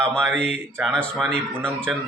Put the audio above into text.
અમારી ચાણસ્માની પૂનમચંદ.